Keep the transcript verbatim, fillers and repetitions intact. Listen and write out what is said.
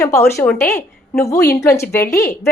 పౌరుషం ఉంటే నువ్వు ఇంట్లోంచి వెళ్ళి.